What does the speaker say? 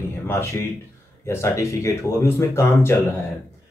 है, मार्कशीट या सर्टिफिकेट हो, अभी उसमें काम चल रहा है।